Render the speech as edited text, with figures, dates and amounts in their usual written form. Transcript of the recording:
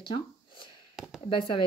Bah, ça va.